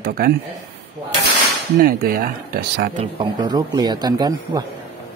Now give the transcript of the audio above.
Kan? Nah itu ya, ada satu lubang peluru kelihatan kan? Wah.